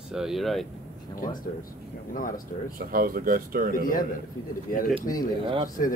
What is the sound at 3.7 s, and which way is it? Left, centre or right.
Speech, left.